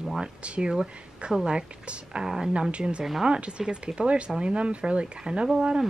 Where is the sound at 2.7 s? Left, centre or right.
Right.